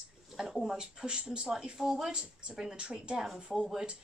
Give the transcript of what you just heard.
and almost push them slightly forward. So bring the treat down and forward.